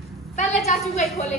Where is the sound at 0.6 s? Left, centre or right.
Left.